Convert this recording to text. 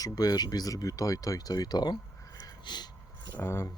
Potrzebuję, żebyś zrobił to i to i to i to.